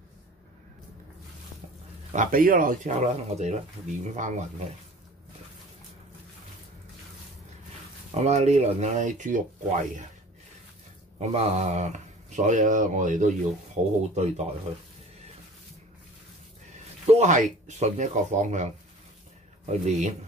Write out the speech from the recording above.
嗱，俾咗落去之後咧，我哋咧捻翻勻佢。咁啊，呢輪咧豬肉貴啊，咁啊，所以咧我哋都要好好對待佢，都係順一個方向去捻。